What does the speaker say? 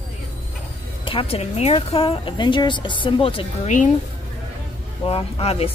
Captain America, Avengers Assemble. It's a green. Well, obviously.